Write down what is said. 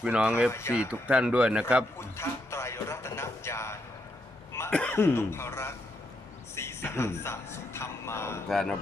พี่น้อง FC ทุกท่านด้วยนะครับ พุทธไตรรัตนญาณมณีนพรัตน์ศรีสหัสสะสุธรรมา ท่าน